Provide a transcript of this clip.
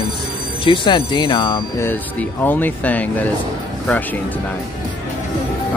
2 cent denom is the only thing that is crushing tonight.